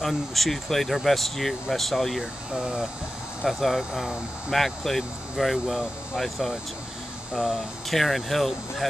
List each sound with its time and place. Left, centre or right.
0.0 s speech: centre
2.5 s speech: centre
3.4 s speech: centre